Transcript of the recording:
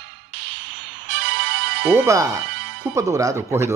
Oba! Koopa Dourado, corredor.